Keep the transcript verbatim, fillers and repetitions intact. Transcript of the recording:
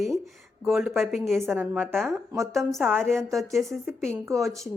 Gold piping వేసాను అనమాట. మొత్తం శారీ అంతా వచ్చేసేసి పింక్ వచ్చింది.